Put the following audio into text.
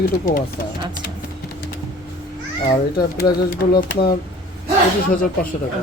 একটু কম আছে। আচ্ছা। আর এটা প্রাইস আসবে হলো আপনার 25,500 টাকা।